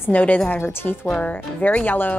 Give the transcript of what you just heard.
Noted that her teeth were very yellow.